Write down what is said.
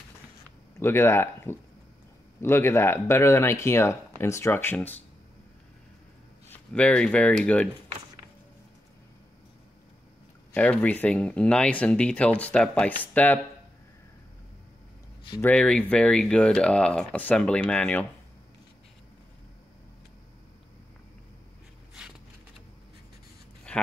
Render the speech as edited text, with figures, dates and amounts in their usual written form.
Look at that. Look at that. Better than IKEA instructions. Very, very good. Everything nice and detailed step by step. Very, very good assembly manual.